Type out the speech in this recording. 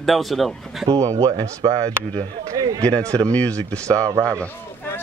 Delta though. Who and what inspired you to get into the music to start rapping?